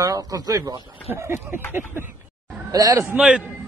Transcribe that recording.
قصيفه. العرس نايض.